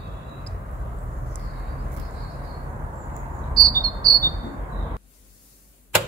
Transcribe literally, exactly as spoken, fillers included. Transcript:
(no speech)